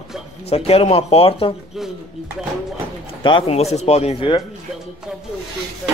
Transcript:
Isso aqui era uma porta, tá? Como vocês podem ver.